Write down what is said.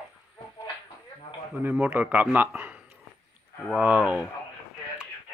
Tuni mortar kapna. Wow.